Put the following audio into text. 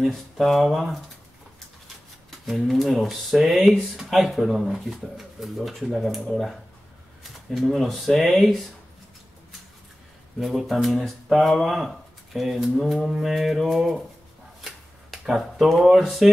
Estaba el número 6. Ay, perdón, aquí está. El 8 es la ganadora. El número 6. Luego también estaba el número 14.